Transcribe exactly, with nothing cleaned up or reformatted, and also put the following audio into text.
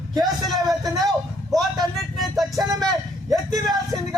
కేసులు ఏవైతున్నాయో వాటన్నిటిని తక్షణమే ఎత్తివేయాల్సిందిగా.